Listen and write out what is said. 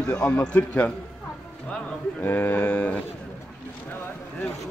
Anlatırken.